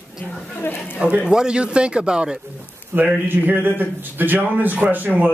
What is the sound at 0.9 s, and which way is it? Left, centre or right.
Speech, right.